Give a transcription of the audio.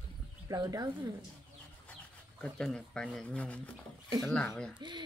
Lỡ đó. Có cho này phải nhà nhung cái lão ya.